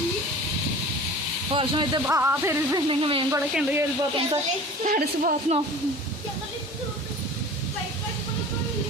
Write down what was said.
వర్షం అయితే బాగా పెరిగిపోయింది. ఇంకా మేము కూడా కిందకి వెళ్ళిపోతాం, తడిసిపోతున్నాం.